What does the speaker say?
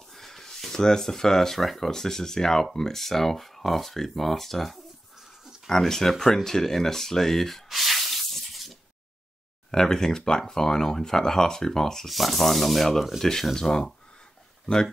So there's the first records. This is the album itself, Halfspeed Master. And it's in a printed inner sleeve. Everything's black vinyl. In fact, the Halfspeed Master's black vinyl on the other edition as well. No.